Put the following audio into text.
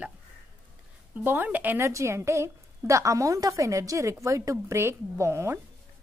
Bond energy అంటే the amount of energy required to break bond.